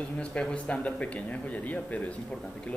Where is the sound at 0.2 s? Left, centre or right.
Centre.